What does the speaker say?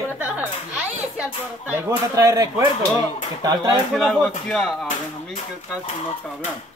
Ahí se alborotaron. Le gusta traer recuerdos. ¿Qué tal traer una foto? Aquí a Benjamín, que casi no está hablando.